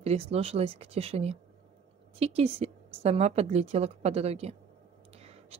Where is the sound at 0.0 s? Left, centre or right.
Right.